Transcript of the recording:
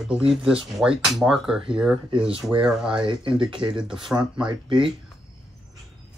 I believe this white marker here is where I indicated the front might be.